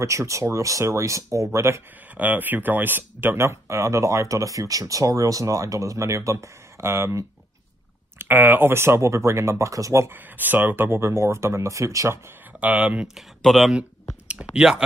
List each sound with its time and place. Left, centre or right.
0.0 s speech: right
2.1 s speech: right
3.3 s speech: right
8.2 s speech: right
10.0 s speech: right
12.5 s speech: right
13.4 s speech: centre
14.5 s speech: centre